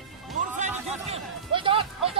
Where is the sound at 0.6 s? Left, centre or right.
Centre.